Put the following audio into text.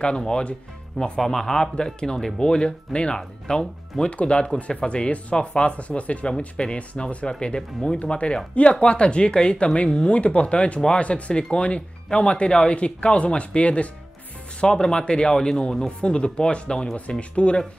No molde de uma forma rápida, que não dê bolha, nem nada. Então, muito cuidado quando você fazer isso, só faça se você tiver muita experiência, senão você vai perder muito material. E a quarta dica aí também muito importante, borracha de silicone é um material aí que causa umas perdas, sobra material ali no fundo do pote, da onde você mistura.